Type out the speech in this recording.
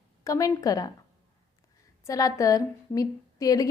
Comment करा. चला तर मी तेल.